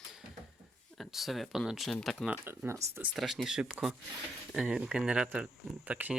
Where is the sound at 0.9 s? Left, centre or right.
Centre.